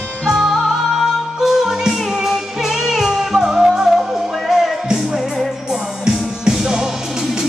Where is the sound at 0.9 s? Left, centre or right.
Centre.